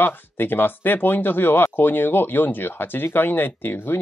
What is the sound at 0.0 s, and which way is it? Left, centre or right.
Speech, left.